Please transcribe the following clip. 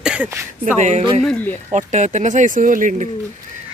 ഒട്ടകത്തിന്റെ സൈസ് പോലെ ഉണ്ട്.